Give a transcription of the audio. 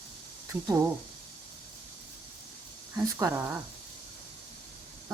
듬뿍 한 숟가락.